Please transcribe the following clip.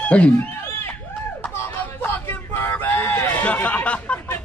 Thank you. Motherfucking Burbank!